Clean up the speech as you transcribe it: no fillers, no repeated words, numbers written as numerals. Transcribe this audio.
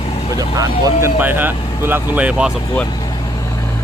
ก็จะผ่านพ้นกันไปฮะทุลักทุเลพอสมควร